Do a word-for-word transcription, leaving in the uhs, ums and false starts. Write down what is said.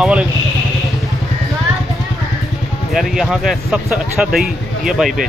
यार यहाँ का सबसे अच्छा दही ये भाई बेच।